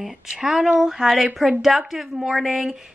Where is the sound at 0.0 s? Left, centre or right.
Centre.